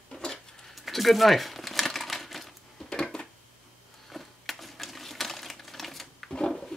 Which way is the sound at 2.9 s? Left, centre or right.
Left.